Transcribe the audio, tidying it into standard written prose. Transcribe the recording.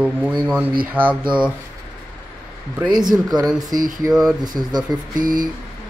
So moving on, we have the Brazil currency here. This is the 50